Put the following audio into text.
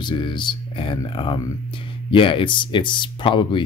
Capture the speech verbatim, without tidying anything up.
And um, yeah, it's it's probably.